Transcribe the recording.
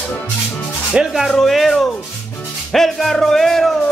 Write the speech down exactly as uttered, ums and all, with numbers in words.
El garrovero, el garrovero.